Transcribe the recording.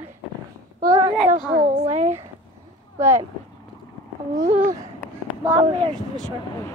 Well, the whole way, but Long way or the short way?